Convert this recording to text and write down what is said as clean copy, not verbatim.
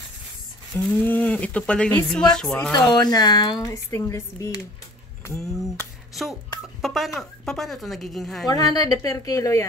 Ito pala yung beeswax ito ng stingless bee. So, paano to nagiging honey? 400 per kilo yan.